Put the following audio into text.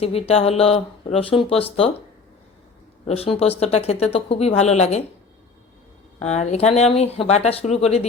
রেসিপিটা হলো রসুন পোস্ত। রসুন পোস্তটা খেতে তো খুবই ভালো লাগে। আর এখানে আমি বাটা শুরু করে।